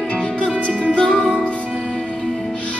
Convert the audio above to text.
Gonna take a long flight.